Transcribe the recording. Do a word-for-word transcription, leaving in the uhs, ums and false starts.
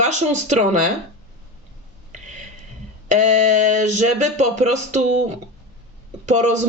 Waszą stronę, żeby po prostu porozmawiać.